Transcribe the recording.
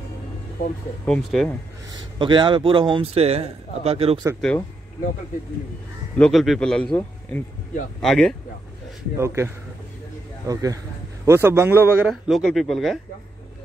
Home stay. Home stay, okay. यहाँ पे पूरा होम स्टे है, आप आके रुक सकते हो। Local people. Local people also in आगे? Okay okay. वो सब बंगलो वगैरह लोकल पीपल का है?